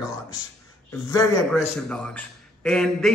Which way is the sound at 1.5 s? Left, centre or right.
Centre.